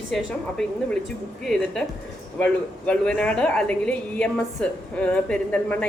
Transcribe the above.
വിശേഷം. അപ്പോൾ ഇന്ന് വിളിച്ച് ബുക്ക് ചെയ്തിട്ട് വള്ളുവനാട് അല്ലെങ്കിൽ EMS Perinthalmanna.